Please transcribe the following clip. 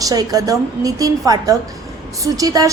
Akshay Kadam, Nitin Phatak, Suchita.